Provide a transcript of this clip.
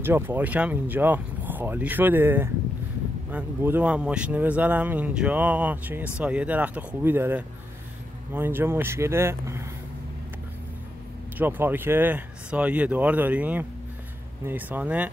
جا پارکم اینجا خالی شده. من بودو هم ماشینه بذارم اینجا، چون این سایه درخت خوبی داره. ما اینجا مشکل جا پارک سایه دار داریم. نیسان.